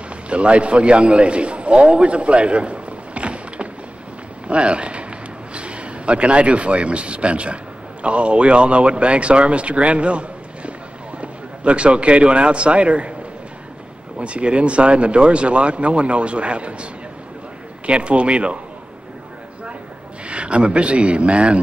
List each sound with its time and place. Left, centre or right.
0.3 s a man's voice: right
14.1 s speech: right
17.8 s speech: right
20.2 s speech: right